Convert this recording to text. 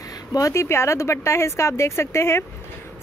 बहुत ही प्यारा दुपट्टा है इसका, आप देख सकते हैं।